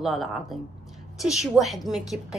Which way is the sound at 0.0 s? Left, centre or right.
Centre.